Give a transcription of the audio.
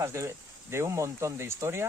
De un montón de historia.